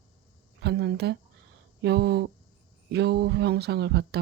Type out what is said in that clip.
봤는데 여우 형상을 봤다.